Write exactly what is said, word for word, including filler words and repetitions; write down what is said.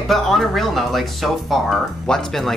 But on a real note, like so far, what's been like